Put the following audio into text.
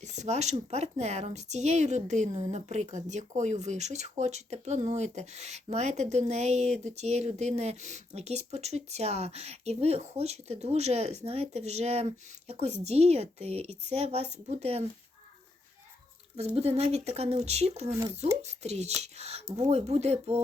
З вашим партнером, з тією людиною, наприклад, з якою ви щось хочете, плануєте, маєте до неї, до тієї людини якісь почуття, і ви хочете дуже, знаєте, вже якось діяти, і це у вас буде навіть така неочікувана зустріч, бо буде по.